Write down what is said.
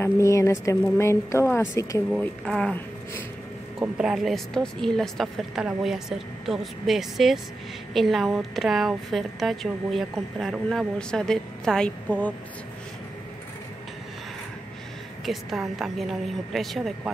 Mí en este momento, así que voy a comprarle estos y esta oferta la voy a hacer dos veces. En la otra oferta yo voy a comprar una bolsa de Tide Pods que están también al mismo precio de